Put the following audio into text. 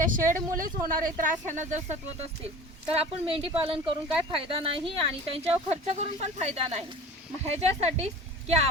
त्या शेडमुळेच होणारे त्रास ह्यांना जर सतवत असतील तर आपण मेंढी पालन करून काय फायदा नाही आणि त्यांच्यावर खर्च करून पण फायदा नाही. मग ह्याच्यासाठीच की.